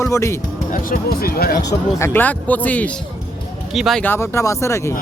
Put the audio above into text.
Body 125 ভাই, 125। 1,25,000। কি ভাই, গাবটা বাসে নাকি?